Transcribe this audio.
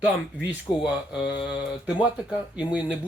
Там військова тематика, і ми не будемо.